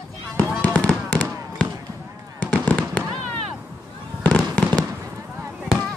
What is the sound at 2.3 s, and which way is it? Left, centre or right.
Fireworks, centre.